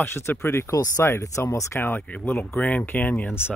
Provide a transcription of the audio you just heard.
Gosh, it's a pretty cool site. It's almost kind of like a little Grand Canyon. So.